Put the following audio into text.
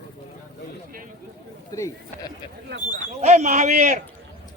A Mahavir.